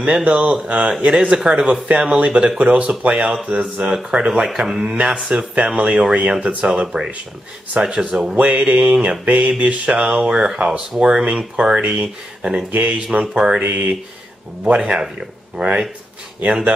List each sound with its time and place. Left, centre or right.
0.2 s speech: right
3.9 s speech: centre
4.9 s speech: right
8.9 s speech: centre
9.2 s mantra: right
9.6 s speech: right
12.7 s speech: right
13.6 s speech: right
14.6 s speech: centre